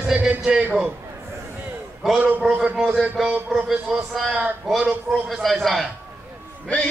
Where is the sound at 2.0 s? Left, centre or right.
Centre.